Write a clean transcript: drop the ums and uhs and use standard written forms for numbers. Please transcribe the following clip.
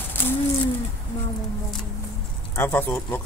Einfach so locker.